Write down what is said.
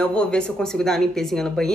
Eu vou ver se eu consigo dar uma limpezinha no banheiro.